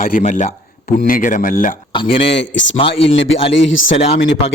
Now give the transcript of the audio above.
കാര്യമല്ല, പുണ്യകരമല്ല. അങ്ങനെ ഇസ്മായിൽ നബി അലൈഹിസ്സലാമിന്.